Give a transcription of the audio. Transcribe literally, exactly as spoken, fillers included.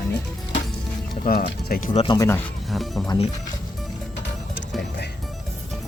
อันนี้ แล้วก็ใส่ชูรสลงไปหน่อยนะครับประมาณนี้ ใส่ไป